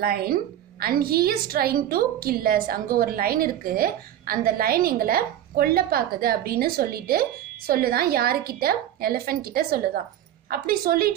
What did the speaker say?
Lion and he is trying to kill us. அங்கே ஒரு line இருக்குது, அந்த லைன் எங்களை கொல்ல பார்க்குது அப்படின்னு சொல்லிட்டு சொல்லுதான். யாருக்கிட்ட? எலிஃபென்ட் கிட்ட சொல்லுதான். அப்படி சொல்லிட்டு.